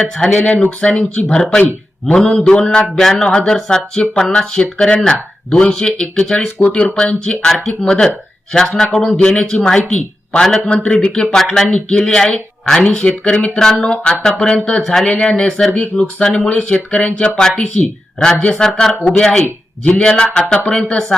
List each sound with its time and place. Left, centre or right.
0.0 s speech: centre
2.9 s speech: centre
11.3 s speech: centre
12.8 s speech: left
18.6 s speech: centre